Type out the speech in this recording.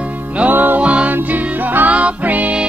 No one to call friend.